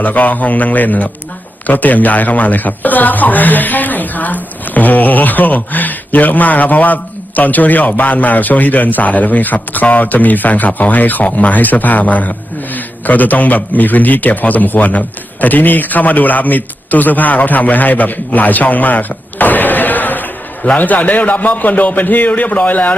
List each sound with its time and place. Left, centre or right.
0.0 s a man's voice: left